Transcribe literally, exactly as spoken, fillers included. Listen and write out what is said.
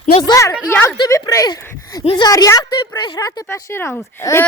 Назар, як тобі при... Назар, як тобі проіграти перший раунд?